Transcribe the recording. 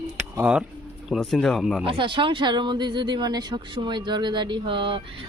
আর কোনো চিন্তা ভাবনা নাই। আচ্ছা, সংসারের মধ্যে যদি মানে সবসময় ঝগড়াঝাটি হয়।